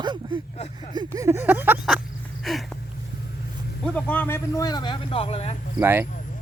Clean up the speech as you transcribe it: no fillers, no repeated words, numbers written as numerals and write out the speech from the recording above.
อุ้ยบอกว่าแม่เป็นหน่วยแล้วแม่เป็นดอกเลยแม่ ไหน